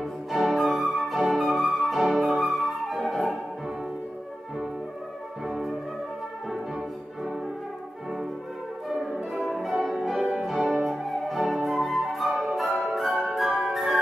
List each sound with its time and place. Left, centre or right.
0.0 s music: centre
0.9 s flute: centre
5.4 s music: centre
9.3 s music: centre
10.1 s music: centre
10.4 s music: centre
11.6 s flute: centre
12.9 s music: centre